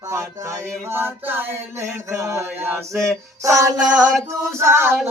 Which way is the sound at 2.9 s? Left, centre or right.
Centre.